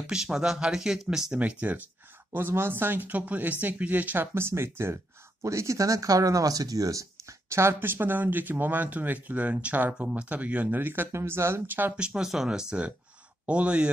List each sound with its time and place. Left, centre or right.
0.0 s speech: centre
1.4 s speech: right
2.3 s speech: right
4.3 s speech: right
5.4 s speech: right
12.0 s speech: centre